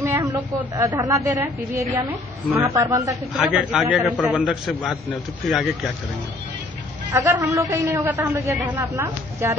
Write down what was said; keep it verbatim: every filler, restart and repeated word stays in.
में हम लोग को धरना दे रहे हैं पीबी एरिया में महाप्रबंधक के खिलाफ। आगे आगे अगर प्रबंधक से बात नहीं हो तो फिर आगे क्या करेंगे? अगर हम लोग का ही नहीं होगा तो हम लोग ये धरना अपना जारी।